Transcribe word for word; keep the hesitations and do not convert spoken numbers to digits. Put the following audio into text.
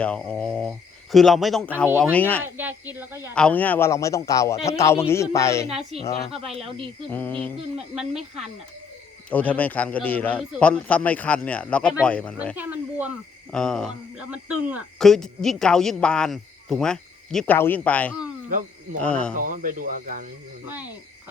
ยวอ๋อคือเราไม่ต้องเกาเอาง่าย ยากินแล้วก็ยา ๆเอาง่ายๆว่าเราไม่ต้องเกาอ่ะถ้าเกามันก็ยิ่งไป ดีขึ้นมากเลยนะฉีดยาเข้าไปแล้วดีขึ้น อืม ดีขึ้นมันมันไม่คันอ่ะ โอ้ถ้าไม่คันก็ดีแล้ว เออมันรู้สึก เพราะถ้าไม่คันเนี่ยเราก็ปล่อยมันไป มันแค่มันบวม เออ บวมแล้วมันตึงอ่ะ คือยิ่งเกายิ่งบานถูกไหมยิ่งเกายิ่งไป อืม แล้วหมอ เออ นัดเขาไปดูอาการไหมพี่ ไม่